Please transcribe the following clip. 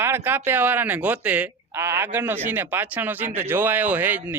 વાળ કાપ્યા વાળાને ગોતે. આ આગળનો સીન ને પાછળનો સીન તો જોવા એવો હે જ નહીં.